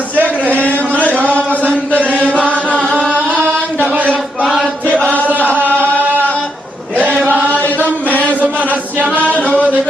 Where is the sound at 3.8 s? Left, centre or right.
Right.